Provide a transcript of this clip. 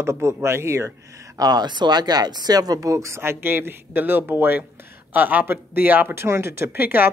Book right here. So I got several books. I gave the little boy the opportunity to pick out.